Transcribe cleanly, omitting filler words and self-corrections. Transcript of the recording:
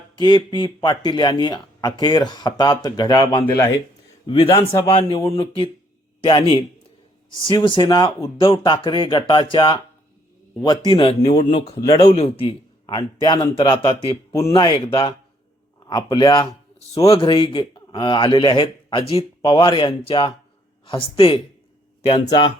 के. P. Patil यांनी अखेर हातात घड्याळ बांधलेलं आहे. विधानसभा निवडणुकीत त्यांनी शिवसेना उद्धव ठाकरे गटाच्या वतीनं निवडणूक लढवली होती आणि त्यानंतर आता ते पुन्हा एकदा आपल्या स्वगृही आलेले आहेत. अजित पवार यांच्या हस्ते त्यांचा.